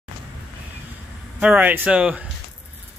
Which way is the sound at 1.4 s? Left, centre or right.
Right.